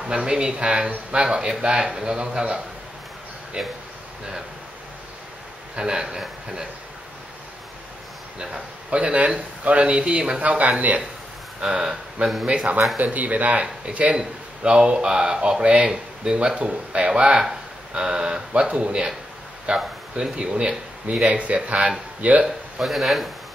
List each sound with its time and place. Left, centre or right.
0.0 s speech: right
5.8 s speech: centre
8.9 s speech: right
10.6 s speech: right
11.6 s speech: centre
12.9 s speech: right
13.6 s speech: right
18.5 s speech: right
22.8 s speech: centre